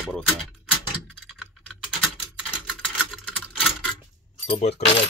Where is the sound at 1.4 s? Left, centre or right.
Centre.